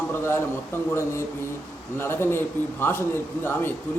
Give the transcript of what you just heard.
సాంప్రదాయాలు మొత్తం కూడా నేర్పి, నడక నేర్పి, భాష నేర్పింది ఆమె. తొలి.